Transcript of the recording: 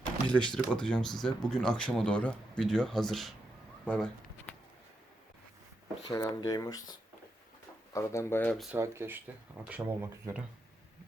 Birleştirip atacağım size. Bugün akşama doğru video hazır. Bay bay. Selam gamers. Aradan bayağı bir saat geçti. Akşam olmak üzere.